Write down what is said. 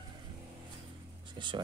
Sesuai.